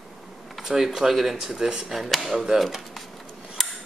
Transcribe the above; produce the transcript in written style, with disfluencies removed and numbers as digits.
So you plug it into this end of the